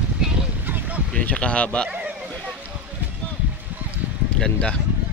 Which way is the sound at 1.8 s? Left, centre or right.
Centre.